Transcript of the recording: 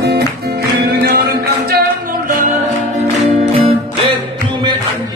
그녀는 깜짝 놀라 내 품에.